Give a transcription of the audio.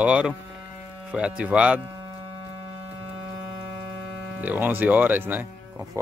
Foi ativado. Deu 11 horas, né? Conforme.